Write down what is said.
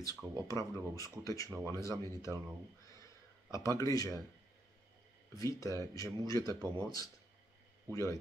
Lidskou, opravdovou, skutečnou a nezaměnitelnou. A pakliže víte, že můžete pomoct, udělejte.